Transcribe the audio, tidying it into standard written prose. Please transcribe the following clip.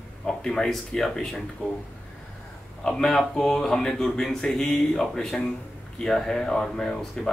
Optimise किया patient को। अब मैं आपको, हमने दूरबीन से ही ऑपरेशन किया है और मैं उसके बारे